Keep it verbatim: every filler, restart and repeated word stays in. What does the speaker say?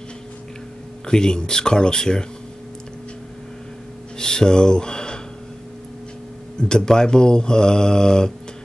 Greetings, Carlos here. So, the Bible uh,